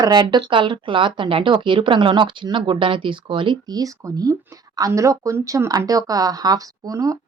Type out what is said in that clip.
Red colour cloth అండి, అంటే ఒక ఎరుపు రంగులో ఉన్న ఒక చిన్న గుడ్డ అనేది తీసుకోవాలి. తీసుకొని అందులో కొంచెం అంటే ఒక హాఫ్ స్పూను.